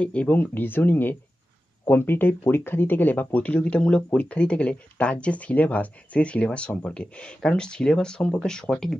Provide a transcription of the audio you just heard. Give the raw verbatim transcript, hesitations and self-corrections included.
এবং রিজনিংয়ে কম্পিটিটিভ পরীক্ষা দিতে গেলে বা প্রতিযোগিতামূলক পরীক্ষা দিতে গেলে তার যে সিলেবাস, সেই সিলেবাস সম্পর্কে। কারণ সিলেবাস সম্পর্কে সঠিক।